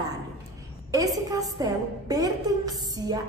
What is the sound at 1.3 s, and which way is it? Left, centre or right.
A woman's voice, centre.